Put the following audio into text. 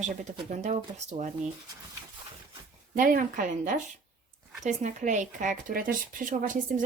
Żeby to wyglądało po prostu ładniej. Dalej mam kalendarz. To jest naklejka, która też przyszła właśnie z tym.